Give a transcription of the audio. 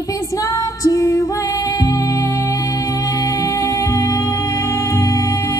It's not you.